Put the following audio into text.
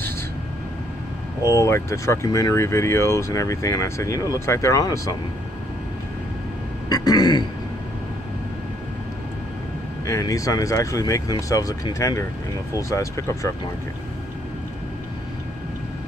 All like the truckumentary videos and everything, and I said, you know, it looks like they're onto something. And Nissan is actually making themselves a contender in the full-size pickup truck market.